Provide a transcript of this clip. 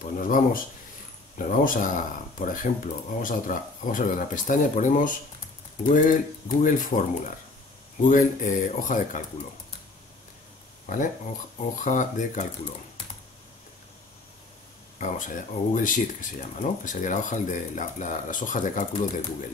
Pues nos vamos a, por ejemplo, vamos a ver otra pestaña, ponemos Google Formular, Google hoja de cálculo, ¿vale? Hoja de cálculo. Vamos allá, o Google Sheet, que se llama, ¿no? Que sería la hoja de las hojas de cálculo de Google.